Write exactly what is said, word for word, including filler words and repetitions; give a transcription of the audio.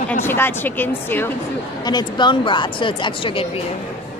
And she got chicken soup, and it's bone broth, so it's extra good for you.